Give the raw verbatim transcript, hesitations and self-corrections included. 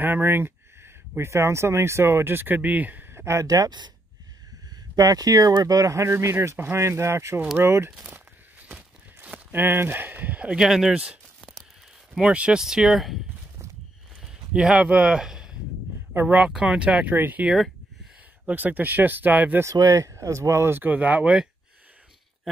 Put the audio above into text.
Hammering, we found something, so it just could be at depth. Back here, we're about a hundred meters behind the actual road. And again, there's more schists here. You have a, a rock contact right here. Looks like the schists dive this way as well as go that way.